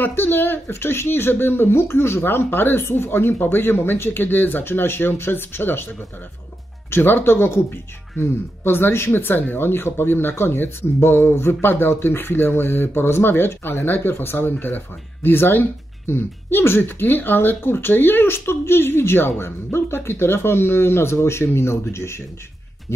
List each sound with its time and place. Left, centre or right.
0.0 s speech: left